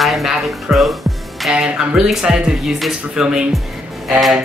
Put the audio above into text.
Mavic Pro, and I'm really excited to use this for filming. And